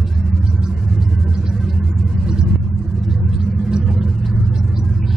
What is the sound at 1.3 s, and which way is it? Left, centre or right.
Vehicle, centre.